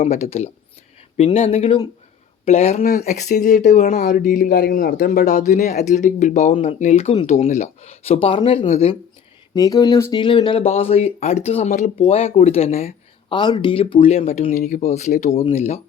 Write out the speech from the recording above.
പറ്റത്തില്ല. പിന്നെ എന്തെങ്കിലും പ്ലെയറിനെ എക്സ്ചേഞ്ച് ചെയ്തിട്ട് വേണം ആ ഒരു ഡീലും കാര്യങ്ങളും നടത്താൻ. ബട്ട് അതിന് അത്ലറ്റിക് ബിൽബാവോ നിൽക്കുമെന്ന് തോന്നുന്നില്ല. സോ പറഞ്ഞു വരുന്നത്, നീക്കോ വില്യംസ് ഡീലിന് പിന്നാലെ ബാഴ്സ ഈ അടുത്ത സമ്മറിൽ പോയാൽ കൂടി തന്നെ ആ ഒരു ഡീല് പുള്ള് ചെയ്യാൻ പറ്റുമെന്ന് എനിക്ക് പേഴ്സണലി തോന്നുന്നില്ല.